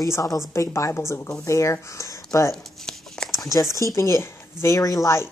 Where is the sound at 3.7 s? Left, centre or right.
Left.